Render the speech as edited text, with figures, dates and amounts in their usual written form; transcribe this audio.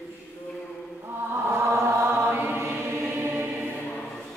Amin.